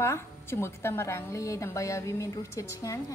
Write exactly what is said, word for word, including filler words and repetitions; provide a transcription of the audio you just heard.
ជាមួយខ្ទឹមបារាំងលាយដើម្បីឲ្យវាមានរសជាតិឆ្ងាញ់។